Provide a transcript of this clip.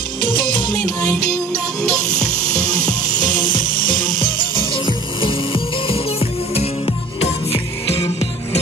You can call me mine.